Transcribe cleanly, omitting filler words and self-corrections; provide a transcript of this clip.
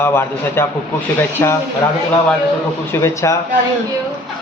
वाढदिवसाच्या खूप खूप शुभेच्छा. रानू, तुला वाढदिवसाच्या खूप खूप शुभेच्छा.